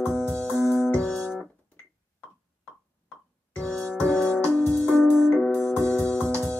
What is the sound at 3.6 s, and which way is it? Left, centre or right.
Music, centre.